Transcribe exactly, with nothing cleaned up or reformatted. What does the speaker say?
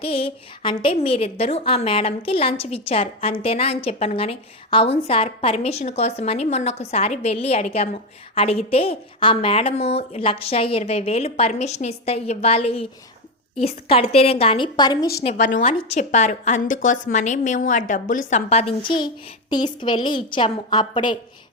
అంటే మీరిద్దరూ ఆ మేడంకి లంచ్ ఇచ్చారు అంతేనా అని చెప్పాను. కానీ అవును సార్, పర్మిషన్ కోసమని మొన్న ఒకసారి వెళ్ళి అడిగాము. అడిగితే ఆ మేడము లక్ష ఇరవై వేలు పర్మిషన్ ఇస్తే ఇవ్వాలి, ఇస్ కడితేనే కానీ పర్మిషన్ ఇవ్వను అని చెప్పారు. అందుకోసమనే మేము ఆ డబ్బులు సంపాదించి తీసుకువెళ్ళి ఇచ్చాము. అప్పుడే.